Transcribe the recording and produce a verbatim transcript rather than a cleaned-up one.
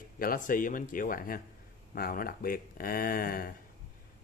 Galaxy á mấy anh chị các bạn ha, màu nó đặc biệt. À.